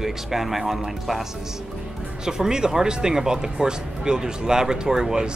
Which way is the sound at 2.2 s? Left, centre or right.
Centre.